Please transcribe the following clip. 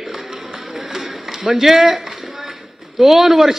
म्हणजे 2 वर्ष.